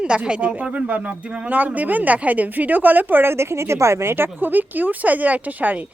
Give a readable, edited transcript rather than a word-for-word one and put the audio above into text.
দেখাই দিবেন। কল করবেন বা নক দিবেন আমাদেরকে, আমরা নক দিবেন, দেখাই দেবেন। ভিডিও কলে প্রোডাক্ট দেখে নিতে পারবেন। এটা খুবই কিউট সাইজের একটা শাড়ি।